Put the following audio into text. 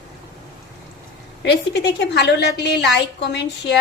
Recipe দেখে ভালো লাগলে like, comment, share.